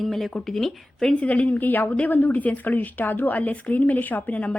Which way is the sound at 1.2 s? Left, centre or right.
Left.